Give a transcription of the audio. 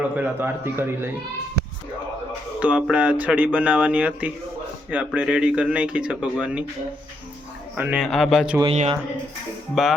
પહેલાં તો આરતી કરી લઈએ. તો આપણે આ છડી બનાવવાની હતી, એ આપણે રેડી કરી નાખી છે ભગવાનની. અને આ બાજુ અહીંયા બા.